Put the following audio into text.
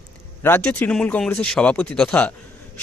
রাজ্য তৃণমূল কংগ্রেসের সভাপতি তথা